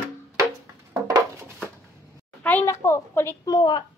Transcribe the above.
Ay nako, kulit mo ah.